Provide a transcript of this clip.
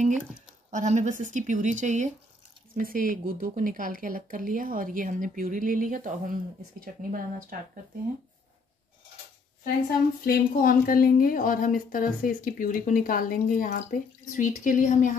और हमें बस इसकी प्यूरी चाहिए। इसमें से गूदों को निकाल के अलग कर लिया और ये हमने प्यूरी ले ली है। तो अब हम इसकी चटनी बनाना स्टार्ट करते हैं। फ्रेंड्स, हम फ्लेम को ऑन कर लेंगे और हम इस तरह से इसकी प्यूरी को निकाल लेंगे। यहाँ पे स्वीट के लिए हम यहाँ